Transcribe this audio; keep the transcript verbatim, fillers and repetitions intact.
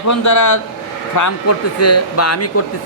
এখন যারা ফার্ম করতেছে বা আমি করতেছি।